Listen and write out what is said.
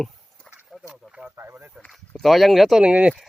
ต่อยังเหลือตัวหนึ่งนี่